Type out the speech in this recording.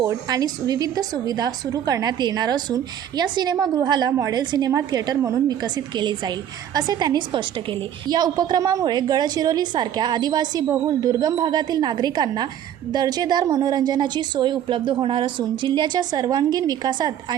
Board आणि विविध सुविधा सुरू करण्यात येणार असून या सिनेमागृहाला model cinema theatre म्हणून विकसित केले जाईल, असे त्यांनी स्पष्ट केले. या उपक्रमामुळे गडचिरोलीसारख्या आदिवासी बहुल दुर्गम भागातील नागरिकांना दर्जेदार मनोरंजनाची सोय उपलब्ध होणार असून जिल्ह्याच्या सर्वांगीण विकासात.